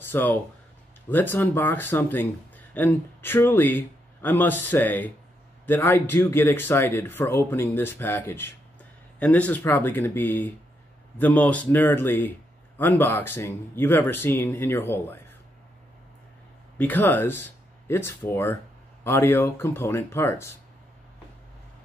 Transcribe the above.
So let's unbox something. And truly, I must say that I do get excited for opening this package. And this is probably going to be the most nerdly unboxing you've ever seen in your whole life, because it's for audio component parts.